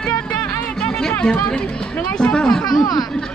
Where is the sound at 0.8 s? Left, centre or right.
Left.